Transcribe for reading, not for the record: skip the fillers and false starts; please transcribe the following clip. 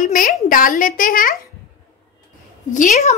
में डाल लेते हैं। ये।